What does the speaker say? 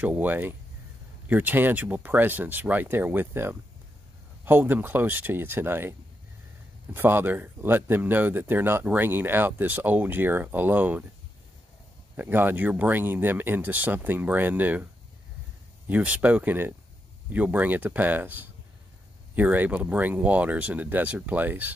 Way, your tangible presence right there with them. Hold them close to you tonight. And Father, let them know that they're not ringing out this old year alone. That God, you're bringing them into something brand new. You've spoken it. You'll bring it to pass. You're able to bring waters in a desert place.